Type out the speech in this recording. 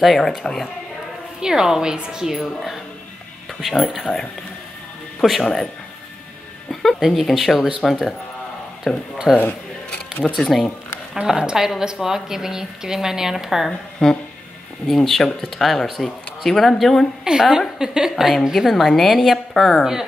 There, I tell you. You're always cute. Push on it, Tyler. Push on it. Then you can show this one to what's his name? I'm going to title this vlog, giving my Nana perm. You can show it to Tyler. See what I'm doing, Tyler? I am giving my nanny a perm. Yeah.